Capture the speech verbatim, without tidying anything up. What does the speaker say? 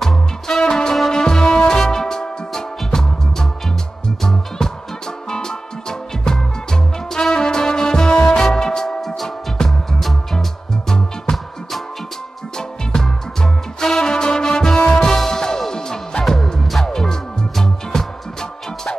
(no speech)